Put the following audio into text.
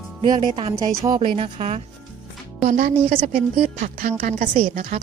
เลือกได้ตามใจชอบเลยนะคะ ส่วนด้านนี้ก็จะเป็นพืชผักทางการเกษตรนะคะ